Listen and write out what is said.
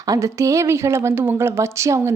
அந்த தேவைகளை வந்து உங்களை வச்சு அவங்க.